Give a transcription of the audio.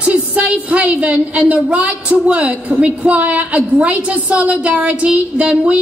To safe haven and the right to work require a greater solidarity than we